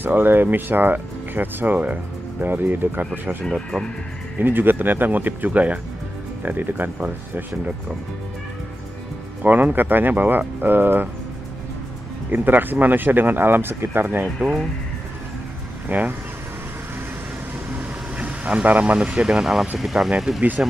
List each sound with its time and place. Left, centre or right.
0.0 s speech: right
3.4 s speech: centre
4.4 s speech: right
9.4 s speech: right
12.3 s speech: right
15.9 s speech: right
18.1 s vehicle: right
18.7 s speech: right
18.9 s speech: right
19.4 s speech: centre